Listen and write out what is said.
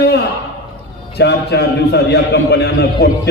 4-4 दिवसात या कंपन्यांना.